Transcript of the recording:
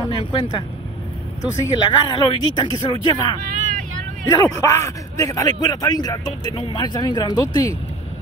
Ni en cuenta. Tú síguele, agárralo, Ethan, que se lo lleva. Míralo. ¡Ah! Deja, dale cuerda, está bien grandote. No, mal, está bien grandote.